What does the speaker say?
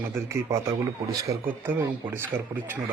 আপনাদেরকে এই পাতাগুলো পরিষ্কার করতে হবে এবং পরিষ্কার পরিচ্ছন্ন।